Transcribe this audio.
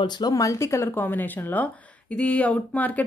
లో multi colour కాంబినేషన్లో ఇది అవుట్ మార్కెట్.